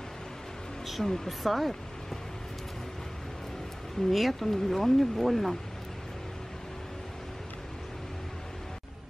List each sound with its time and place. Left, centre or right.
1.0 s speech: centre
1.4 s speech: centre
4.1 s speech: centre